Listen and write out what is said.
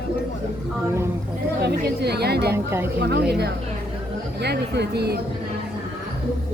นำขอทุกคน ไม่เขียนชื่อยาย ร่างกายแข็งแรง ยายไปซื้อที่